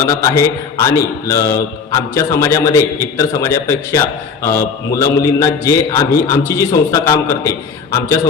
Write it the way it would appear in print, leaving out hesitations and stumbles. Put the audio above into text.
आहे आणि आमच्या समाजामध्ये इतर समाजापेक्षा मुला मुलींना जे आम्ही आमची जी संस्था काम करते, आमच्या.